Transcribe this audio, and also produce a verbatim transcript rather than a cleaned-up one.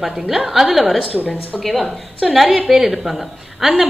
பார்த்தீங்களா, அதில் வர ஸ்டூடெண்ட்ஸ். ஓகேவா? ஸோ நிறைய பேர் இருப்பாங்க. அந்த.